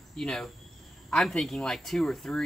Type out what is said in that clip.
You know, I'm thinking like 2 or 3.